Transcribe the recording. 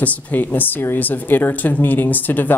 Participate in a series of iterative meetings to develop.